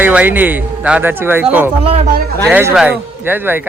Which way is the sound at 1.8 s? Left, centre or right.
Centre.